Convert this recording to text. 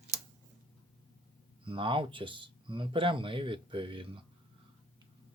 Наутіс. Ну, прямий, відповідно.